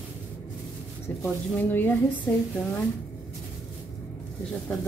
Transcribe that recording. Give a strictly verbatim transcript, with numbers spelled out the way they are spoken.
Você pode diminuir a receita, né? Você já tá